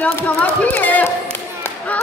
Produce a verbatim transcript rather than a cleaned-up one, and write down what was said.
Don't come up here.